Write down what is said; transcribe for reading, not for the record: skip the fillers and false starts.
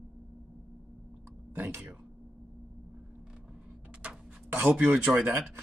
Thank you. I hope you enjoyed that.